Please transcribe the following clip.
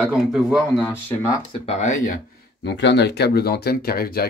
Là, comme on peut voir, on a un schéma, c'est pareil. Donc là, on a le câble d'antenne qui arrive directement.